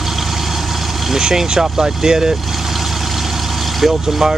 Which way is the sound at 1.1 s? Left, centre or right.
Centre.